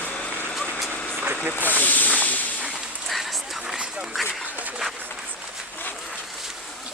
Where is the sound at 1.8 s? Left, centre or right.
Left.